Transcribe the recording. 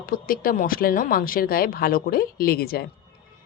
প্রত্যেকটা মশলা যেন মাংসের গায়ে ভালো করে লেগে যায়।